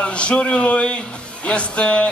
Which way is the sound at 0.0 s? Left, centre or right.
Left.